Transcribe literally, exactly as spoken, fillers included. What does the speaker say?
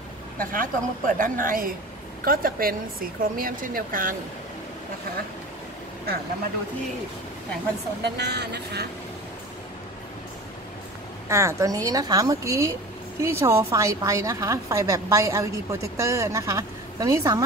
นะคะ ตัวมือเปิดด้านในก็จะเป็นสีโครเมียมเช่นเดียวกัน นะคะ อ่าเรามาดูที่แผงคอนโซลด้านหน้านะคะ อ่าตัวนี้นะคะเมื่อกี้ที่โชว์ไฟไปนะคะ ไฟแบบ Bi-L E D projector นะคะ ตัวนี้สามารถ